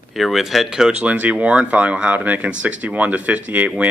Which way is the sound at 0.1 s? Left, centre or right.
Centre.